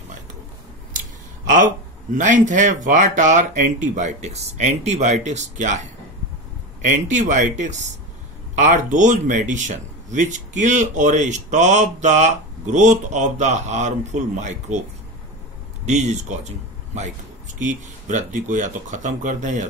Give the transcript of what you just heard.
Microbe. अब ninth है, what are antibiotics? Antibiotics क्या है? Antibiotics are those medicine which kill or stop the growth of the harmful microbes, disease causing microbes की वृद्धि को या तो खत्म कर दें या।